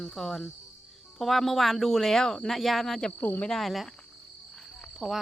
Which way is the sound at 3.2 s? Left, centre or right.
Left.